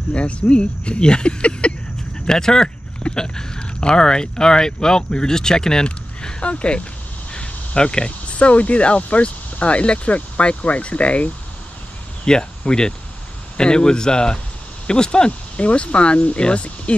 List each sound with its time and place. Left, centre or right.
0.1 s speech: left
12.3 s speech: centre